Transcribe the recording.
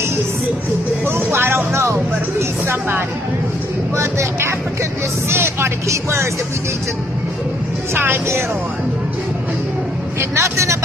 Who, I don't know, but appease somebody. But the African descent are the key words that we need to chime in on. And nothing about